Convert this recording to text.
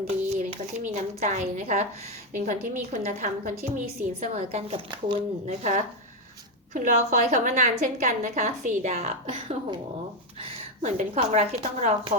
ดี เป็นคนที่มีน้ำใจนะคะ เป็นคนที่มีคุณธรรม คนที่มีศีลเสมอกันกับคุณนะคะ คุณรอคอยเขามานานเช่นกันนะคะสี่ดาบ โอ้โห เหมือนเป็นความรักที่ต้องรอคอย